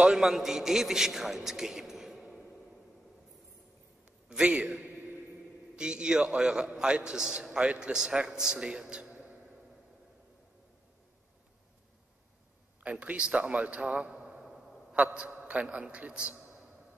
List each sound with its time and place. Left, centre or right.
0.0 s a man's voice: centre
4.3 s a man's voice: centre
13.0 s a man's voice: right
15.1 s speech: right